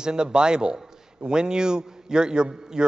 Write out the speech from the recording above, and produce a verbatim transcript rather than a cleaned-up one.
In the Bible. When you, your, your, your